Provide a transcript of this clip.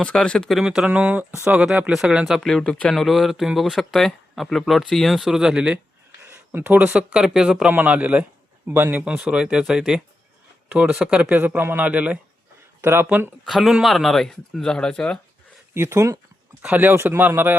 नमस्कार शेतकरी मित्रांनो, स्वागत आहे आपल्या सगळ्यांचं आपल्या यूट्यूब चॅनलवर. तुम्ही बघू शकताय आपल्या प्लॉटची येण सुरू झालेली आहे, पण थोडंसं करप्याचं प्रमाण आलेलं आहे. बांधणी पण सुरू आहे त्याचं, इथे थोडंसं करप्याचं प्रमाण आलेलं आहे. तर आपण खालून मारणार आहे, झाडाच्या इथून खाली औषध मारणार आहे.